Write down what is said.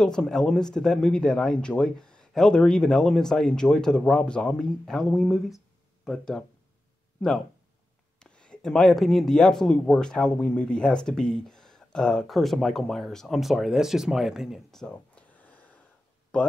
Some elements to that movie that I enjoy. Hell, there are even elements I enjoy to the Rob Zombie Halloween movies. But no. In my opinion, the absolute worst Halloween movie has to be Curse of Michael Myers. I'm sorry, that's just my opinion. So, but.